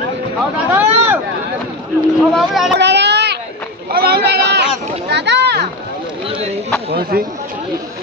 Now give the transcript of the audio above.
कौन सी?